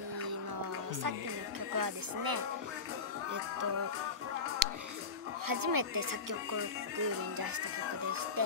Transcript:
のさっきの曲はですね、初めて作曲コンクールに出した曲でして。